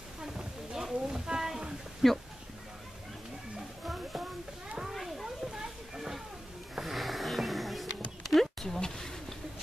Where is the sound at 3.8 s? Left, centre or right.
Centre.